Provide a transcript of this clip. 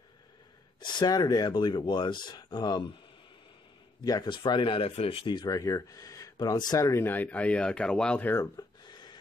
Saturday, I believe it was. Yeah, because Friday night I finished these right here. But on Saturday night, I got a wild hair.